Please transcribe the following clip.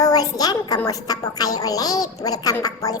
Viewers dyan, kumusta po kayo ulit? Welcome back po ulit.